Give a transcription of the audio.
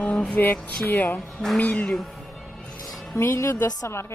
Vamos ver aqui, ó, milho. Milho dessa marca.